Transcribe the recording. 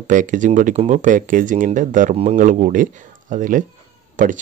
Packaging പഠിക്കുമ്പോൾ പാക്കേജിങ്ങിന്റെ ധർമ്മങ്ങൾ കൂടി അതിൽ പഠിച്ചു.